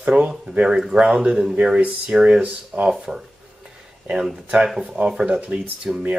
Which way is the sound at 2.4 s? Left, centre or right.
Right.